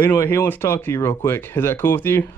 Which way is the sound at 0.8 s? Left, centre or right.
Left.